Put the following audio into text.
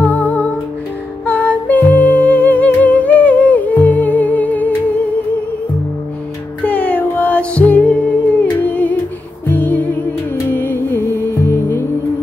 阿弥。ではし。